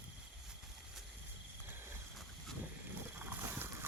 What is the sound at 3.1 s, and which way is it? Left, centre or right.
Wild animals, right.